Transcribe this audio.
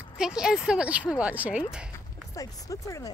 Thank you guys so much for watching. Looks like Switzerland.